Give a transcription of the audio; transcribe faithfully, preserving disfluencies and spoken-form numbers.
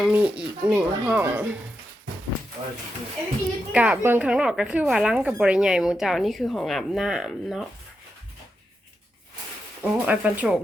มีอีกหนึ่งห้อง กะเบิงข้างนอกก็คือว่าหลังกับบริใหญ่หมูเจ้านี่คือห้องอาบน้ำเนาะ โอ้ไอปันโชค